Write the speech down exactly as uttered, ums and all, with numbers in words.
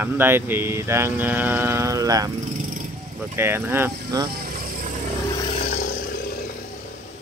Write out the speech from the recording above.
Ảnh đây thì đang làm bờ kè nữa ha. Đó.